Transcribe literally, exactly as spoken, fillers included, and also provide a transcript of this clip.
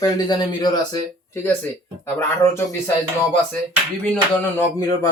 ডিজাইনের মিরর আছে, ঠিক আছে। তারপর আঠারো চব্বিশ সাইজ নব আছে, বিভিন্ন ধরনের নব মিরর।